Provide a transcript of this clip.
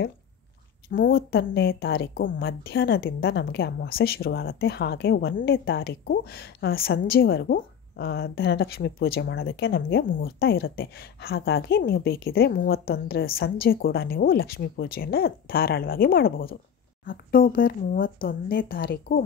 31ನೇ ತಾರೀಕು ಮಧ್ಯಾಹ್ನದಿಂದ ನಮಗೆ ಅಮಾವಾಸ್ಯೆ ಶುರುವಾಗುತ್ತೆ. ಹಾಗೆ 1ನೇ ತಾರೀಕು ಸಂಜೆವರೆಗೂ ಧನಲಕ್ಷ್ಮಿ ಪೂಜೆ ಮಾಡೋದಕ್ಕೆ ನಮಗೆ ಮುಹೂರ್ತ ಇರುತ್ತೆ. ಹಾಗಾಗಿ ನೀವು ಬೇಕಿದ್ದರೆ 31ರ ಸಂಜೆ ಕೂಡ ನೀವು ಲಕ್ಷ್ಮೀ ಪೂಜೆಯನ್ನು ಧಾರಾಳವಾಗಿ ಮಾಡಬಹುದು. ಅಕ್ಟೋಬರ್ 31ನೇ ತಾರೀಕು.